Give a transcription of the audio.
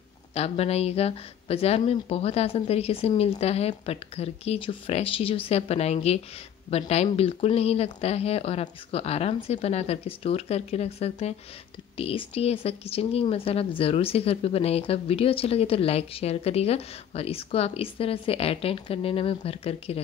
आप बनाइएगा। बाज़ार में बहुत आसान तरीके से मिलता है, बट घर की जो फ्रेश चीज़ों से आप बनाएंगे टाइम बिल्कुल नहीं लगता है और आप इसको आराम से बना करके स्टोर करके रख सकते हैं। तो टेस्टी ऐसा किचन किंग मसाला आप ज़रूर से घर पे बनाइएगा। वीडियो अच्छा लगे तो लाइक शेयर करिएगा और इसको आप इस तरह से air tight container में भर करके रख।